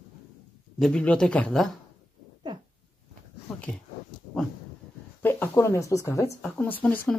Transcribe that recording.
De bibliotecar, da? Da. Ok. Bun. Păi acolo mi-a spus că aveți, acum spuneți că nu.